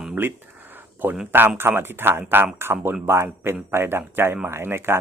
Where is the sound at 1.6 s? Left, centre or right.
Right.